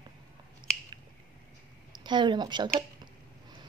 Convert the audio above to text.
Thêu là một sở thích.